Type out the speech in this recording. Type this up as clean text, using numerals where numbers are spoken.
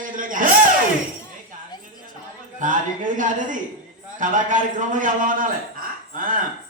కార్యం కాదది, కళా కార్యక్రమంలోకి వెళ్దాం అనాలి.